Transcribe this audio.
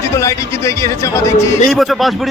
Lighting কিন্তু এগিয়ে এসেছে, আমরা দেখছি। এই বছর বাঁশবেড়িয়া।